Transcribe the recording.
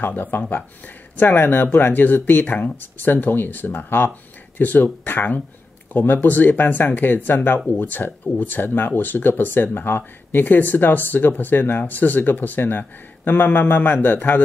好的方法。再来呢，不然就是低糖生酮饮食嘛，哈，就是糖，我们不是一般上可以占到五成嘛，50个 percent 嘛，哈，你可以吃到10个 percent 啊，40个 percent 啊，那慢慢慢慢的，它的。